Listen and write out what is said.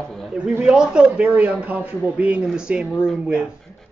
We all felt very uncomfortable being in the same room with.